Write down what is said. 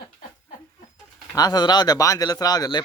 असंच राहू द्या, बांधेलच राहू द्या लय.